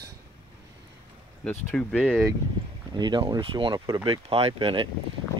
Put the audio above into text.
That's too big and you don't just want to put a big pipe in it, you